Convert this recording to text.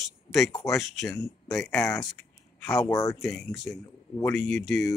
They question, they ask, how are things and what do you do?